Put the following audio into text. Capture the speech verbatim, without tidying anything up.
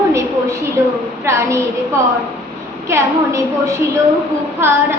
কেমনে বসিল প্রাণের পর, কেমনে বসিল গুফার।